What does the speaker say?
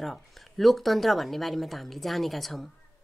लोकतन्त्र भन्ने बारेमा त हामीले जानेका छौँ।